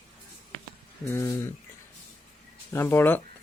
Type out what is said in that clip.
അപ്പോൾ.